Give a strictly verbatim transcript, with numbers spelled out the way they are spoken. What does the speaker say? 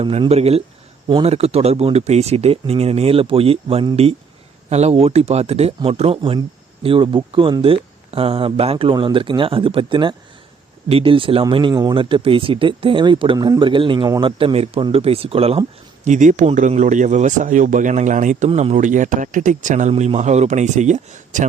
நண்பர்கள் ஓனருக்கு தொடர்பு கொண்டு பேசிட்டு நீங்கள் நேரில் போய் வண்டி நல்லா ஓட்டி பார்த்துட்டு மற்றும் வண்டியோட புக்கு வந்து பேங்க் லோன் வந்திருக்குங்க. அது பற்றின டீட்டெயில்ஸ் எல்லாமே நீங்கள் ஓனர்கிட்ட பேசிவிட்டு தேவைப்படும் நண்பர்கள் நீங்கள் ஓனர்கிட்ட மேற்கொண்டு பேசிக்கொள்ளலாம். இதே போன்ற உங்களுடைய விவசாய உபகரணங்கள் அனைத்தும் நம்மளுடைய Tractor Tech channel மூலியமாக விற்பனை செய்ய.